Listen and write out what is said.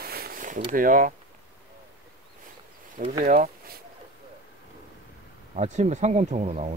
여보세요? 여보세요? 아침에 상공총으로 나오네.